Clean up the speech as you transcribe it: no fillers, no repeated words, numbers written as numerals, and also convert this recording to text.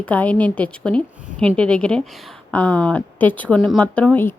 కాయ నేను తెచ్చుకుని ఇంటి దగ్గరే తెచ్చుకొని మొత్తం ఈ.